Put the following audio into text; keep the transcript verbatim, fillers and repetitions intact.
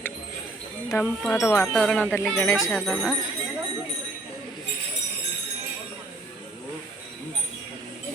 ತಂಪಾದ ವಾತಾವರಣದಲ್ಲಿ ಗಣೇಶ ಅದಾನ.